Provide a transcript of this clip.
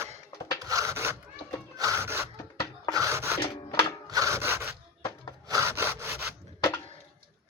(no speech)